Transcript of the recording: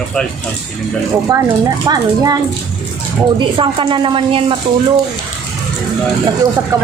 Kapal, ang sinundal. O paano na, paano yan? O di saan ka na naman yan matulog? Nakiusap ka.